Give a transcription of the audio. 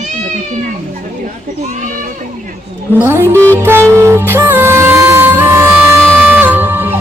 Manikantha.